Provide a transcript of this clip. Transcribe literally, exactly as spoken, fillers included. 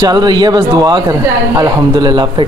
चल रही है, बस दुआ कर। अल्हम्दुलिल्लाह। फिट।